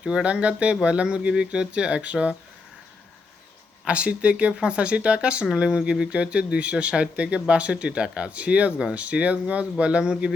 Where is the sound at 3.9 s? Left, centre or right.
Right.